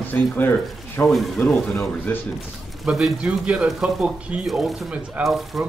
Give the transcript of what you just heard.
St. Clair showing little to no resistance. But they do get a couple key ultimates out from